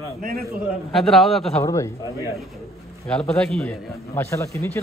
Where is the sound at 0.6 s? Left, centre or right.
Centre.